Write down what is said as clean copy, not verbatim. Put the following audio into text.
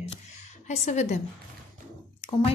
Hai să vedem. Cum mai